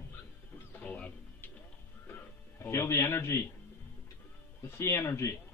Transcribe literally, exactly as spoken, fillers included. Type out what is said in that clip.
So loud. I feel the energy. The sea energy.